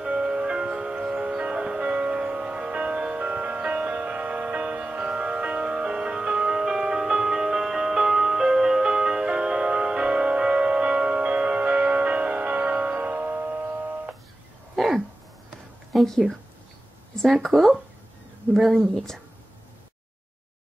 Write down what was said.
There. Thank you. Isn't that cool? Really neat.